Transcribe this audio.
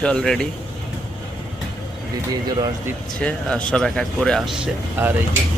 Already দিদি এই যে রস দিচ্ছে, আর সব এক এক করে আসছে। আর এই যে।